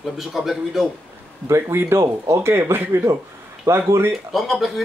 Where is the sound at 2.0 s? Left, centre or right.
Right.